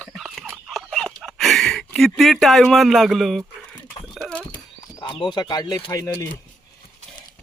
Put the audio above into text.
किती टायमान लागलो. आंबवसा काढले फायनली.